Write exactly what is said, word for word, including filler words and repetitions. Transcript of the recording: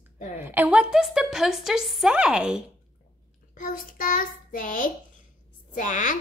And what does the poster say? Poster says, Sand.